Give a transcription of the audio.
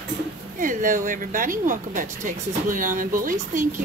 Hello everybody, welcome back to Texas Blue Diamond Bullies. Thank you.